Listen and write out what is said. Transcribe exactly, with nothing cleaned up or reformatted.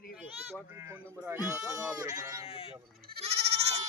कोणाचा phone number आहे का? बरं, नंबर द्या बरं.